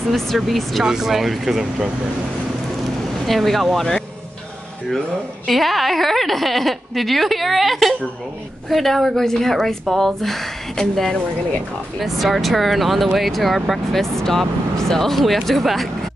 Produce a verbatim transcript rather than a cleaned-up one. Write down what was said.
Mister Beast chocolate. This is only because I'm drunk right now. And we got water. You hear that? Yeah, I heard it. Did you hear it? Right now we're going to get rice balls and then we're gonna get coffee. Missed our turn on the way to our breakfast stop, so we have to go back.